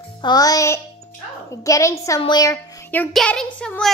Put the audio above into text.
Alright. Oh. You're getting somewhere. You're getting somewhere.